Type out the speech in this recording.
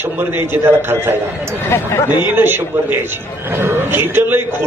100 द्यायचे त्याला खर्चायला, हिनं 100 द्यायची. ही तर लई खोट.